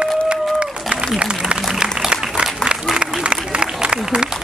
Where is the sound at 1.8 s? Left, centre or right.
Right.